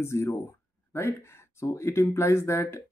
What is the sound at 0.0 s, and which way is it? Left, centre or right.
Speech, left.